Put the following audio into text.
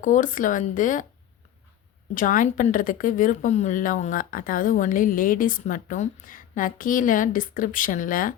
கோர்ஸில் வந்து ஜாயின் பண்ணுறதுக்கு விருப்பம் உள்ளவங்க, அதாவது ஒன்லி லேடிஸ் மட்டும், நான் கீழே டிஸ்கிரிப்ஷனில்.